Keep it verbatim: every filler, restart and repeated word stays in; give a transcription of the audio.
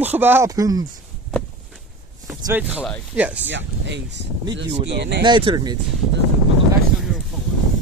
Ongewapend. Op twee tegelijk. Yes. Ja, eens. Dat Niet duwen dan. skiën, Nee. Nee, natuurlijk niet. Want dan krijg je dan heel vallen.